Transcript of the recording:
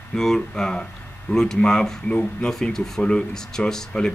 No roadmap, no nothing to follow. It's just all